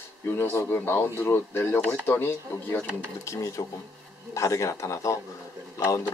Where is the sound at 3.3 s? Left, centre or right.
Left.